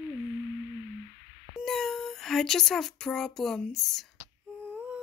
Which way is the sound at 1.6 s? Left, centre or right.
Centre.